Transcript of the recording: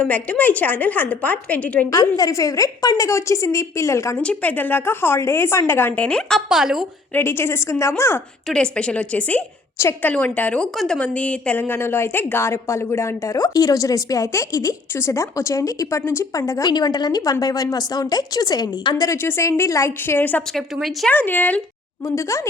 Back to my channel హందపా 2020. అందరి favourite పండగ వచ్చేసింది. పిల్లల కాడ నుంచి పెద్దల దాకా హాలిడేస్. పండగ అంటేనే అప్పాలు రెడీ చేసేసుకుందామా? టుడే స్పెషల్ వచ్చేసి చెక్కలు అంటారు, కొంతమంది తెలంగాణలో అయితే గారెప్పాలు కూడా అంటారు. ఈ రోజు రెసిపీ అయితే ఇది చూసేద్దాం, వచ్చేయండి. ఇప్పటి నుంచి పండగ పిండి వంటలన్నీ 1 by 1 వస్తూ ఉంటాయి, చూసేయండి. అందరూ చూసేయండి. Like, share, subscribe to my channel. ముందుగా